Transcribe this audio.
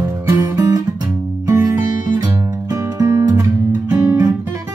(no speech)